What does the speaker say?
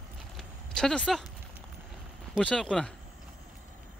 찾았어? 못 찾았구나.